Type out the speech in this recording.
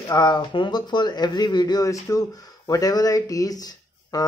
Homework for every video is to whatever I teach,